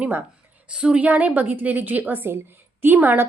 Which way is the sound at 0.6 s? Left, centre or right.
Centre.